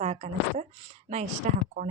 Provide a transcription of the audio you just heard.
ಸಾಕು ಅನ್ನಿಸ್ತು. ನಾ ಇಷ್ಟ ಹಾಕ್ಕೊಂಡೆ.